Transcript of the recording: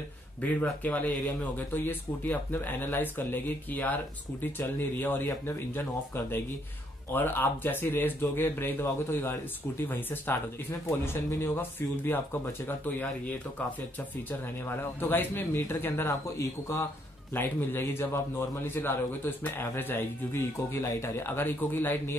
भीड़ भड़क्के वाले एरिया में हो गए तो ये स्कूटी अपने एनालाइज कर लेगी कि यार स्कूटी चल नहीं रही है और ये अपने इंजन ऑफ कर देगी। और आप जैसी रेस दोगे, ब्रेक दबाओगे तो ये गाड़ी स्कूटी वहीं से स्टार्ट हो जाएगी। इसमें पॉल्यूशन भी नहीं होगा, फ्यूल भी आपका बचेगा। तो यार ये तो काफी अच्छा फीचर रहने वाला है। तो गाइस इसमें मीटर के अंदर आपको इको का लाइट मिल जाएगी। जब आप नॉर्मली चला रहे होगे तो इसमें एवरेज आएगी क्योंकि इको की लाइट आ रही है। अगर इको की लाइट नहीं